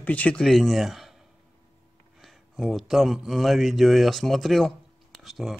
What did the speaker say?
Впечатление. Вот там на видео я смотрел, что